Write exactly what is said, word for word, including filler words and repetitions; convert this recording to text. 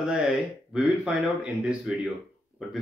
A I? We will find out in this video. But